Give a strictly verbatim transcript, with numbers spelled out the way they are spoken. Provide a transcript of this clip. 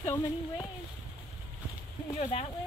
So many ways. We can go that way.